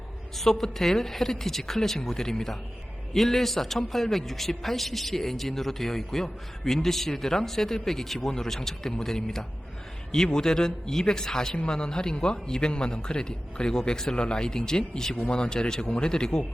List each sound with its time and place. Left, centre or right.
0.3 s a man's voice: centre